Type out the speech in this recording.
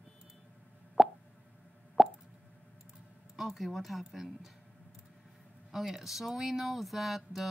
Okay, what happened? Okay, so we know that the